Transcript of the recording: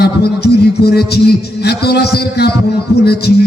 কাফন চুরি করেছি, এত লাশের কাফন খুলেছি।